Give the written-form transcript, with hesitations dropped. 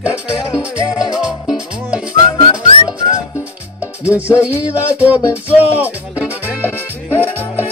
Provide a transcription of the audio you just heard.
Y enseguida comenzó.